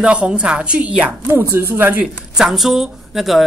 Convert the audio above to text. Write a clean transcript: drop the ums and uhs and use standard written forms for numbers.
的红茶去养木质醋酸菌，长出那个。